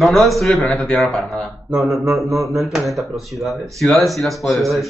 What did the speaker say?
No, no destruye el planeta Tierra para nada. No, no, no, no, no el planeta, pero ciudades. Ciudades sí las puede destruir.